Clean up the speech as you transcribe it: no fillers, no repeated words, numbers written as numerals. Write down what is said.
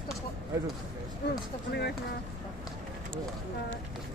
大丈夫ですね。うん、お願いします。はい。